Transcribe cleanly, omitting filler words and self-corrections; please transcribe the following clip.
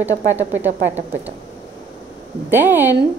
Pitter, patter, pitter, patter, pitter. Then